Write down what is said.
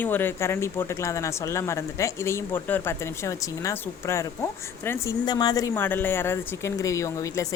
ஒரு கரண்டி போட்டுக்கலாம், அதை நான் சொல்ல மறந்துட்டேன். இதையும் போட்டு ஒரு 10 நிமிஷம் வச்சிங்கன்னா சூப்பராக இருக்கும். ஃப்ரெண்ட்ஸ், இந்த மாதிரி மாடலில் யாராவது சிக்கன் கிரேவி உங்கள் வீட்டில்